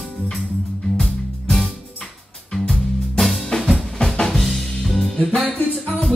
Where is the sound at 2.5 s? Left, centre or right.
Centre.